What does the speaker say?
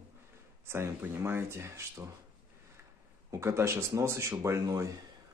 Сами понимаете, что у кота сейчас нос еще больной.